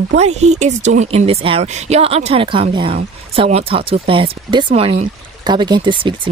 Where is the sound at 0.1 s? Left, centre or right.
Right.